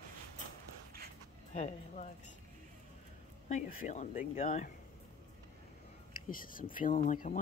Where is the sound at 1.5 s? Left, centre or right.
Left.